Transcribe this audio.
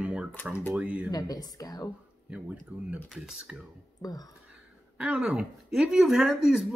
More crumbly and Nabisco. Yeah, we'd go Nabisco. Ugh. I don't know. If you've had these